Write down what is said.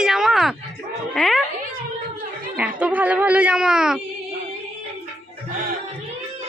জামা, হ্যাঁ, এত ভালো ভালো জামা।